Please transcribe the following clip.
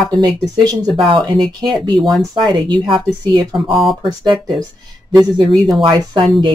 To make decisions about, and it can't be one-sided. You have to see it from all perspectives. This is the reason why.